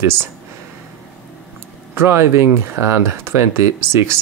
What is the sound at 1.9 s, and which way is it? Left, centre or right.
Speech, right.